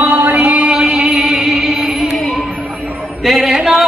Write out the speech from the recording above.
तेरे।